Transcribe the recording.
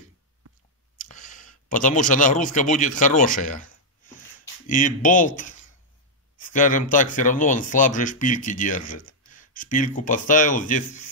Потому что нагрузка будет хорошая. И болт, скажем так, все равно он слабже шпильки держит. Шпильку поставил, здесь.